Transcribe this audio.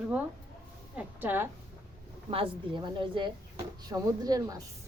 একটা মাছ দিয়ে, মানে ওই যে সমুদ্রের মাছ।